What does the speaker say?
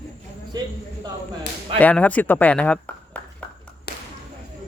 10-8 แต้มนะครับ10-8นะครับ